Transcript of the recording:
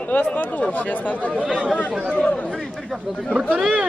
Ăsta duce, ăsta duce.